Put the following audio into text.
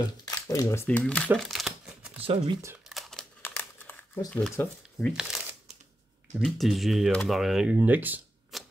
Ouais, il me restait 8 boosters. C'est ça, 8. Ouais, ça doit être ça. 8. 8 et on a une ex.